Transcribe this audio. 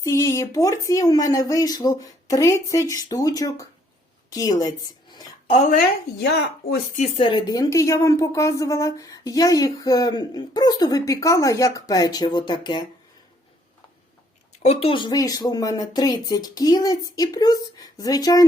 Цієї порції у мене вийшло 30 штучок кілець. Але я ось ці серединки, я вам показувала, я їх просто випікала як печиво таке. Отож, вийшло в мене 30 кілець і плюс, звичайно,